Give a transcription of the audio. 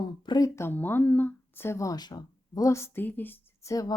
Притаманна, це ваша властивість, це